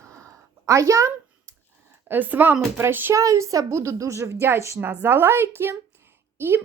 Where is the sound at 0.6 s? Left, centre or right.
Right.